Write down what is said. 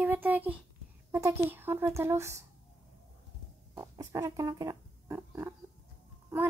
Vete de aquí. Vete aquí. Órbitaluz. Oh, espera que no quiero. No, no.